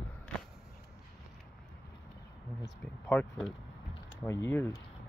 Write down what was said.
It's been parked for a year.